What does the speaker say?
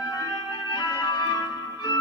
(no speech)